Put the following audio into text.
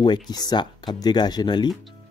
Ou wè kisa k ap degaje nan li.